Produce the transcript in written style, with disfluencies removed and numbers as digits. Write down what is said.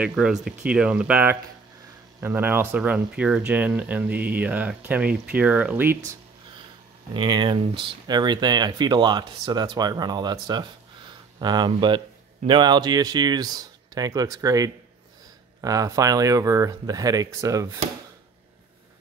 It grows the keto in the back. And then I also run Purigen and the Chemi Pure Elite and everything. I feed a lot, so that's why I run all that stuff. But no algae issues. Tank looks great. Finally over the headaches of